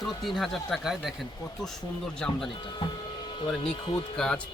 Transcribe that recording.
3000 টাকায় দেখেন কত সুন্দর জামদানিটা, এবারে নিখুঁত কাজ।